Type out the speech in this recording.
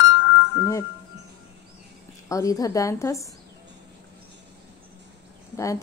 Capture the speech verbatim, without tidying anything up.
इन्हें। और इधर डायंथस, डायंथस।